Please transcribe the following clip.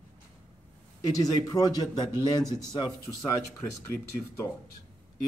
It is a project that lends itself to such prescriptive thought.